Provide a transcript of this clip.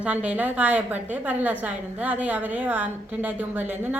சண்டையில் காயப்பட்டு பரலஸ் ஆயிருந்து அதை அவரே 2009லேருந்து.